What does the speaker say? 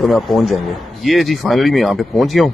में आप पहुंच जाएंगे। ये जी फाइनली मैं यहाँ पे पहुंच गया हूँ।